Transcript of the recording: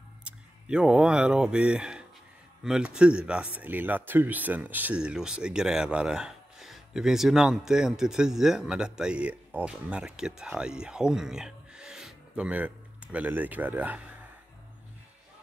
Ja, här har vi Multivas lilla 1000 kilos grävare. Det finns ju Nante 1-10, men detta är av märket Hai Hong. De är väldigt likvärdiga.